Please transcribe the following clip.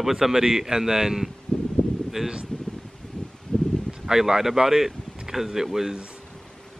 With somebody, and then I lied about it because it was.